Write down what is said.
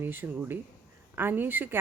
അനീഷും കൂടി. അനീഷ്.